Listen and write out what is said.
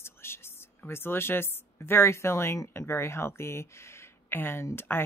Delicious. It was delicious, very filling and very healthy. And I